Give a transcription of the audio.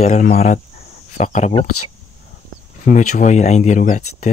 على المرض في أقرب وقت. كما تشوفوا هي العين ديالو كاع تسدات.